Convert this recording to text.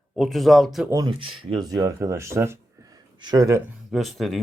36 13 yazıyor arkadaşlar. Şöyle göstereyim.